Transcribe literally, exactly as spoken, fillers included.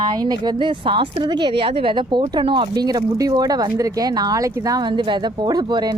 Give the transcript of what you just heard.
இன்றைக்கி வந்து சாஸ்திரத்துக்கு எதையாவது விதை போட்டணும் அப்படிங்கிற முடிவோடு வந்திருக்கேன். நாளைக்கு தான் வந்து விதை போட போகிறேன்.